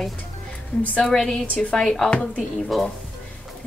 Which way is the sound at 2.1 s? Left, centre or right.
Left.